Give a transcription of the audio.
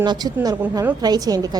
నచ్చుతుంది అనుకుంటున్నాను, ట్రై చేయండి.